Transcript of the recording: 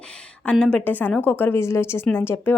అన్నం పెట్టేశాను. Cooker whistle వచ్చేసిందని చెప్పి.